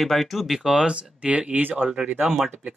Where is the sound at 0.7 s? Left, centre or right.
Right.